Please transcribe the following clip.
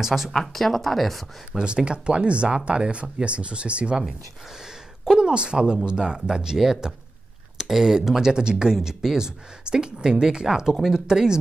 Fácil aquela tarefa, mas você tem que atualizar a tarefa e assim sucessivamente. Quando nós falamos da dieta, de uma dieta de ganho de peso, você tem que entender que, estou comendo 3